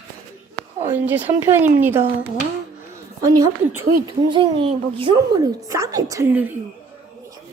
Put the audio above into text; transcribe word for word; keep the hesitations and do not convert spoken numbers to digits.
어, 이제 삼 편입니다. 어? 아니, 하필 저희 동생이 막 이상한 말을 싸게 잘르래요.